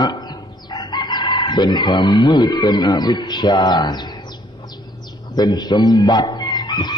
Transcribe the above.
เป็นความมืดเป็นอวิชชา เป็นสมบัติ